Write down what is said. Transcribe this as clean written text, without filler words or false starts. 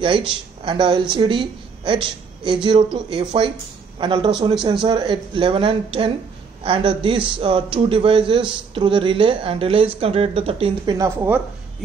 8 and LCD at A0 to A5 and ultrasonic sensor at 11 and 10, and these two devices through the relay, and relay is connected to the 13th pin of our